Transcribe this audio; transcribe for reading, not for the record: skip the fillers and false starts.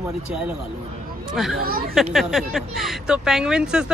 हमारी चाय लगा लो। तो पेंगुइन से।